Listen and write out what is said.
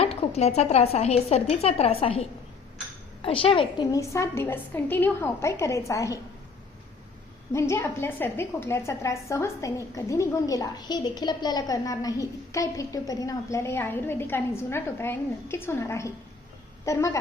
खोकल्याचा त्रास आहे, सर्दीचा त्रास आहे, अशा व्यक्तींनी 7 दिवस कंटिन्यू हा उपाय करायचा आहे. म्हणजे आपल्या सर्दी खोकल्याचा त्रास सहजतेने कधी निघून गेला हे देखील आपल्याला करणार नाही. इतका इफेक्टिव्ह परिणाम आपल्याला या आयुर्वेदिक आणि जुनाट उपायाने नक्कीच होणार आहे. तर मग.